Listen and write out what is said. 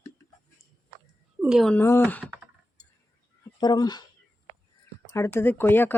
இங்கே ஒன்றும். அப்புறம் அடுத்தது கொய்யாக்காய்.